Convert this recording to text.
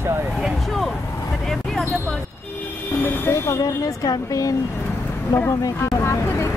Ensure that every other person. एक awareness campaign लोगों में कि आपको।